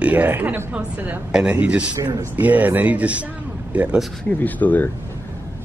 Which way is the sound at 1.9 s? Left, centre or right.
Right.